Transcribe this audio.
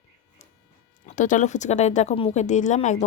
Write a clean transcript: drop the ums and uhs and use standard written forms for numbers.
তো চলো ফুচকাটা দেখো মুখে দিয়ে দিলাম একদম।